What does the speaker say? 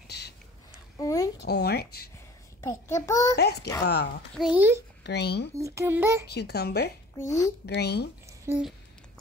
Orange. Orange. Basketball. Basketball. Green. Green. Cucumber. Cucumber. Green. Green.